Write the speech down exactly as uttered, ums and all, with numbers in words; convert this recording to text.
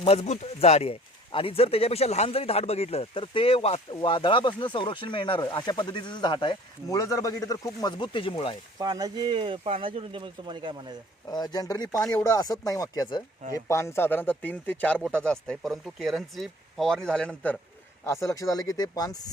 मजबूत जाडी आहे आणि जर त्याच्यापेक्षा लहान जरी धाट बघितलं तर ते वा वादळापासून संरक्षण मिळणारं अशा पद्धतीचं धाट आहे. मुळं जर बघितलं तर खूप मजबूत त्याची मुळं आहेत. पानाची पानाची रुंदीमध्ये तुम्हाला काय म्हणायचं? जनरली पान एवढं असत नाही मक्याचं. हे पान साधारणतः तीन ते चार बोटाचं असतंय, परंतु केरनची फवारणी झाल्यानंतर असं लक्षात आलं की ते पान.